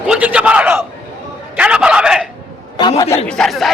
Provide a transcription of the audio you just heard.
কোন দিক দিয়ে পালালো? কেন পালাবে? আমাদের বিচার চাই।